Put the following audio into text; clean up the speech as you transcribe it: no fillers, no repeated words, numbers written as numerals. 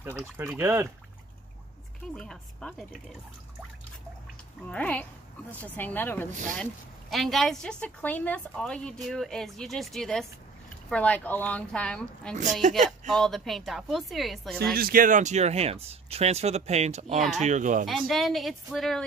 That looks pretty good. It's crazy how spotted it is. All right, let's just hang that over the side. And guys, just to clean this, all you do is you just do this for like a long time until you get all the paint off. Well, seriously. So you just get it onto your hands. Transfer the paint onto your gloves. And then it's literally